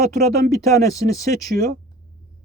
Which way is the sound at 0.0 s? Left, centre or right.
Right.